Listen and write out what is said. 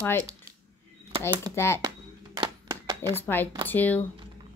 part, like that. This part two.